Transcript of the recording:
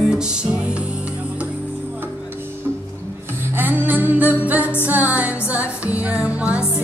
Change. And in the bad times I fear myself.